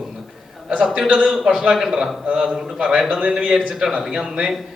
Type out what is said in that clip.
അത് സത്യമായിട്ട് അത് വഷളാക്കണ്ട, അത് അതുകൊണ്ട് പറയേണ്ടെന്ന് തന്നെ വിചാരിച്ചിട്ടാണ്. അല്ലെങ്കിൽ അന്നേ.